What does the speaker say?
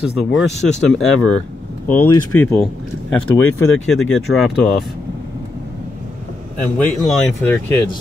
This is the worst system ever. All these people have to wait for their kid to get dropped off and wait in line for their kids.